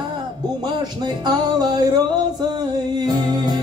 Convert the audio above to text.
Бумажной алой розой.